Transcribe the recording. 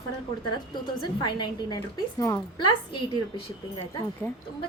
Offer ಕೊಡ್ತಾರೆ ₹2599 plus ₹80 shipping, ಆಯ್ತಾ? Okay. ತುಂಬಾ.